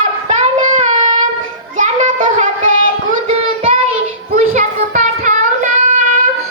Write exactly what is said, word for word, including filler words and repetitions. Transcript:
রাব্বানা, জান্নাত হতে কুদরতেই পোশাক পাঠাও না।